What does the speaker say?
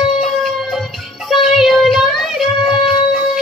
Sayonara.